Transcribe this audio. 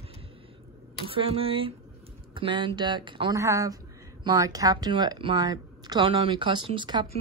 Infirmary, command deck. I want to have my captain, my Clone Army Customs Captain.